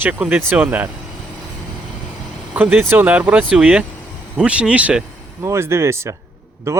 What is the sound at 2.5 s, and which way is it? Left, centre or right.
Speech, right.